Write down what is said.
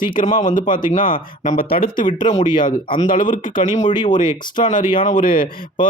சீக்கிரமாக வந்து பார்த்திங்கன்னா நம்ம தடுத்து விட்டுற முடியாது. அந்த அளவிற்கு கனிமொழி ஒரு எக்ஸ்ட்ரானரியான ஒரு.